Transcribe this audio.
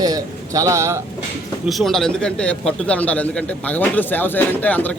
చాలా కృషి ఉండాలి, ఎందుకంటే పట్టుదల ఉండాలి. ఎందుకంటే భగవంతుడు సేవ చేయాలంటే అందరికీ.